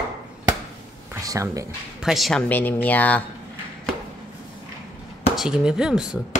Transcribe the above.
Paşam benim. Paşam benim ya. Çekim yapıyor musun?